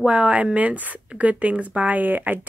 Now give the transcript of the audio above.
While I meant good things by it, I